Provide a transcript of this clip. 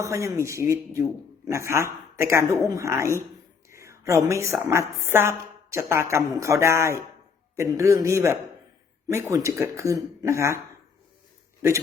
เขายังมีชีวิตอยู่นะคะ แต่การที่อุ้มหาย เราไม่สามารถทราบชะตากรรมของเขาได้ เป็นเรื่องที่แบบไม่ควรจะเกิดขึ้นนะคะ โดยเฉ